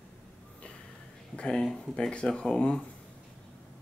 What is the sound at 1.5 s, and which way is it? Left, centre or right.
Speech, centre.